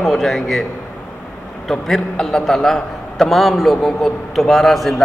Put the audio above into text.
हो जाएंगे, तो फिर अल्लाह ताला तमाम लोगों को दोबारा ज़िंदा।